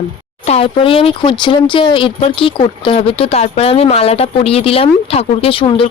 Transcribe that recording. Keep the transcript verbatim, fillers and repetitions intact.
তারপরে আমি খুঁজছিলাম যে এরপর কি করতে হবে। তো তারপরে আমি মালাটা পরিয়ে দিলাম ঠাকুরকে সুন্দর।